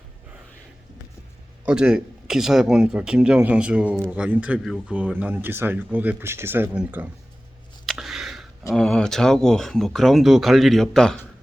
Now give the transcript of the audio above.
어제 기사에 보니까 김재훈 선수가 인터뷰 그 난 기사 로드 FC 기사에 보니까 저하고 뭐 그라운드 갈 일이 없다.